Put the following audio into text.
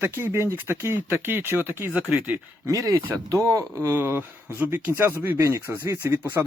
Такий бендікс, такий, такий чи отакий закритий. Міряється до кінця зубів бендікса, звідси від посадки.